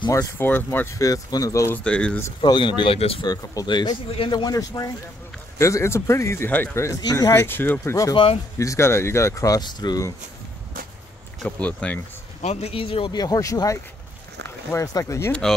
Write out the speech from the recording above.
March 4th, March 5th, one of those days. It's probably gonna be like this for a couple days. Basically, end of winter, spring. It's a pretty easy hike, right? It's easy hike. Pretty chill, pretty chill. real Fun. You just gotta cross through a couple of things. Only thing easier will be a horseshoe hike, where it's like the U. Oh.